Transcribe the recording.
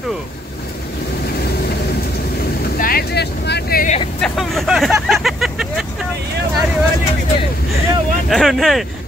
Digest માટે એકદમ સારી વસ્તુ છે. નહીં.